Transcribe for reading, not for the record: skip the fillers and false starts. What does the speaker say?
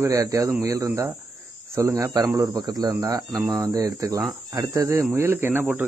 யார்ட்டையாவது முயல் இருந்தால் சொல்லுங்கள். பெரம்பலூர் பக்கத்தில் இருந்தால் நம்ம வந்து எடுத்துக்கலாம். அடுத்தது முயலுக்கு என்ன போட்டிருக்காங்க.